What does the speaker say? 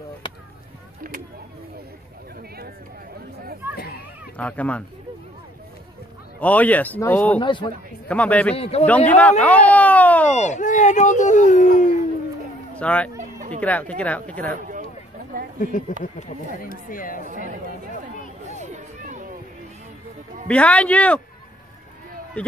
Oh, come on. Oh, yes. Oh. Nice one, nice one. Come on, baby. Don't Come on, give up. Oh! Leanne, don't do. It's all right. Kick it out, kick it out, kick it out. I didn't see it. I was trying to go. Behind you! You